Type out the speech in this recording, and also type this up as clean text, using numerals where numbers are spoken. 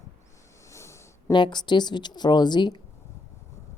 Next is which Frozy.